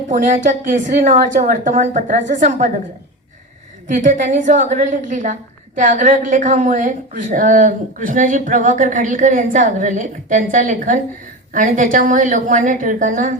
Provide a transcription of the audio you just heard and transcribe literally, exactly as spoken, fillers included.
पुण्याच्या केसरी नावाच्या वर्तमानपत्राचे संपादक झाले. तिथे त्यांनी जो अग्रलेख लिहिला, त्या अग्रलेखामुळे कृष्ण अं, कृष्णाजी प्रभाकर खाडिलकर यांचा अग्रलेख, त्यांचा लेखन आणि त्याच्यामुळे लोकमान्य टिळकांना.